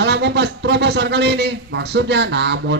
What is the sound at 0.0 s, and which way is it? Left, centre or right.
A man's voice, right.